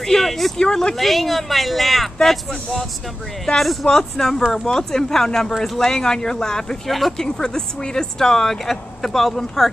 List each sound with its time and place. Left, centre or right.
0.0 s speech: centre
0.7 s speech: centre
0.9 s speech: centre